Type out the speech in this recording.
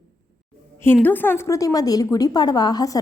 हिंदू संस्कृतीमधील गुढीपाडवा हा.